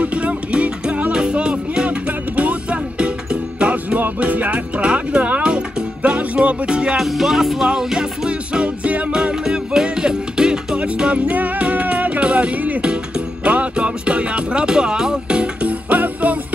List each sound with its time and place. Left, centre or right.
0.0 s music: right
7.0 s music: centre; by 9.1 s right
9.1 s music: centre; by 12.8 s right
12.8 s music: centre
15.9 s music: right